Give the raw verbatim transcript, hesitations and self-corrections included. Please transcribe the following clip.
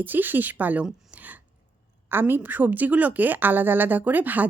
শীষ পালং। আমি সবজিগুলোকে আলাদা আলাদা করে ভাজ।